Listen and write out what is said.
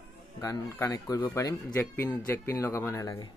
গান কানেক্ট কৰিব পাৰিম। জেক পিন লগাব নালাগে।